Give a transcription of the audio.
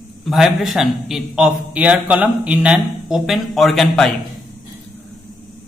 Vibration of air column in an open organ pipe.